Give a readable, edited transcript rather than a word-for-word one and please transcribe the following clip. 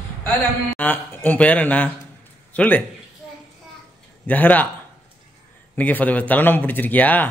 உன் பேர் என்ன சொல்லு? ஜஹரா. இன்னைக்கு தலைநோம்பு பிடிச்சிருக்கியா?